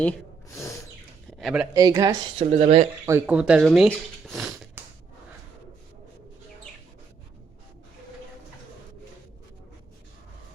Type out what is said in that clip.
এবার এই ঘাস চলে যাবে ওই কবুতর রুমে।